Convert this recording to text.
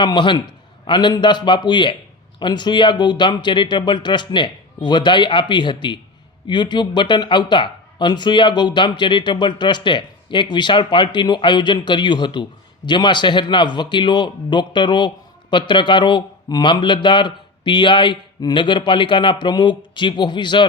મહંત આનંદદાસ બાપુએ અનસુયા ગૌધામ ચેરિટેબલ ટ્રસ્ટને વધાઈ આપી હતી. યુટ્યુબ બટન આવતા અનસુયા ગૌધામ ચેરિટેબલ ટ્રસ્ટે એક વિશાળ પાર્ટીનું આયોજન કર્યું હતું, જેમાં શહેરના વકીલો, ડોક્ટરો, પત્રકારો, મામલતદાર, પીઆઈ, નગરપાલિકાના પ્રમુખ, ચીફ ઓફિસર.